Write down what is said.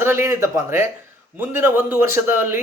ಅದರಲ್ಲಿ ಏನಿತ್ತಪ್ಪ ಅಂದರೆ, ಮುಂದಿನ ಒಂದು ವರ್ಷದಲ್ಲಿ.